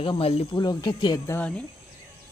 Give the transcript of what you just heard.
మల్లెపూలు ఒకటే తీద్దామని.